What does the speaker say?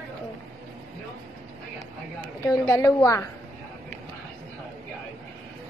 Ito yung dalawa.